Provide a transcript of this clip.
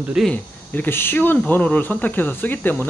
분들이 이렇게 쉬운 번호를 선택해서 쓰기 때문에.